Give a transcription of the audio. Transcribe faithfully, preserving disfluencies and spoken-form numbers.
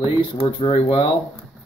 Release works very well.